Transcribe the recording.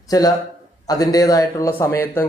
ചില അതിന്റേതായിട്ടുള്ള സമയത്തും.